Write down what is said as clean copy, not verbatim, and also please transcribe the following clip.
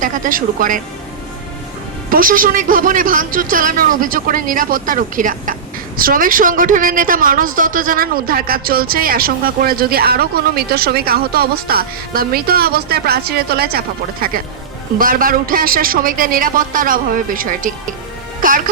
দেখাতে শুরু করেন। প্রশাসনিক ভবনে ভাঙচুর চালানোর অভিযোগ করে নিরাপত্তা রক্ষীরা। শ্রমিক সংগঠনের নেতা মানস দত্ত জানান, উদ্ধার কাজ চলছে। এই আশঙ্কা করে যদি আরো কোনো মৃত শ্রমিক আহত অবস্থা বা মৃত অবস্থায় প্রাচীরের তলায় চাপা পড়ে থাকে। বারবার উঠে আসা শ্রমিকদের নিরাপত্তার অভাবের বিষয়টি। কারখানা।